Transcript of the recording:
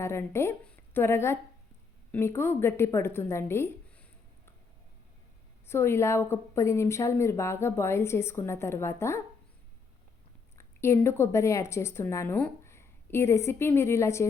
అంటే త్వరగా మీకు గట్టి పడుతుందండి. సో ఇలా ఒక 10 నిమిషాలు మీరు బాగా బాయిల్ చేసుకున్న తర్వాత ఎండు కొబ్బరి యాడ్ చేస్తున్నాను. ఈ రెసిపీ మీరు ఇలా